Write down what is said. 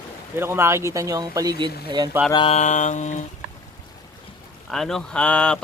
Pero kung makikita nyo ang paligid, ayan, parang ano,